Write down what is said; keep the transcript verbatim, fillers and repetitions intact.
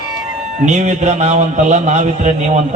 ನೀವಿದ್ರ ನಾವಂತಲ್ಲ, ನಾವಿದ್ರೆ ನೀವಂತ.